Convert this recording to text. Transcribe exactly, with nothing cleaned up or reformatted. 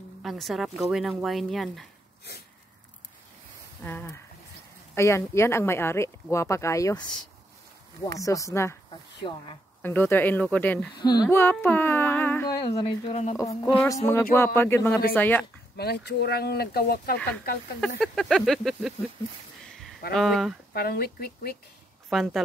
Ang sarap gawin ng wine yan. Ah. Ayan, yan ang may-ari. Guwapa kayo. Sus na. Sure. Ang daughter-in-law ko din. Guwapa! Of course, mga gwapa gyud mga Bisaya. Mga itsurang nagkawakal kagkalkag na. Parang Ah. wik, parang wik wik wik. Fanta.